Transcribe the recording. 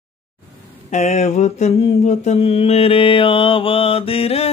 ऐ वतन वतन मेरे आबाद।